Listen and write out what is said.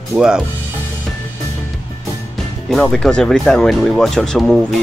Wow. You know, because every time when we watch also movie